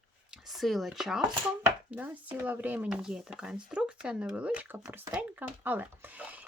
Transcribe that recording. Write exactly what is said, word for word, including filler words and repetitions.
Сила часу, да, сила времени, є така інструкція, невеличка, простенька, але.